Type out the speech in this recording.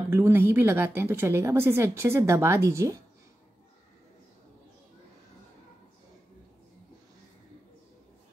Glue नहीं भी लगाते हैं तो चलेगा, बस इसे अच्छे से दबा दीजिए।